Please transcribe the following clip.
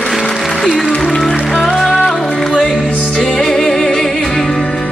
You would always stay.